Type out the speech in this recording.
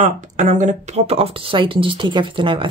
Up, and I'm going to pop it off to the side and just take everything out. I